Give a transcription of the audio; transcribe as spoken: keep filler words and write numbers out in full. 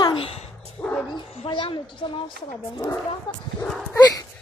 Vedi, Baiano è tutta nostra, l'abbiamo comprata.